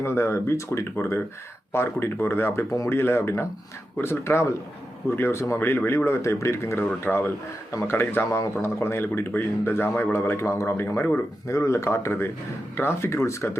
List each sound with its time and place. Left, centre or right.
0.0 s a man's voice: left
2.9 s a man's voice: left
5.5 s a man's voice: left
11.4 s a man's voice: left